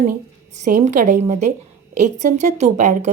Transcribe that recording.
मी same कढईमध्ये 1 चमचा तूप ॲड करून.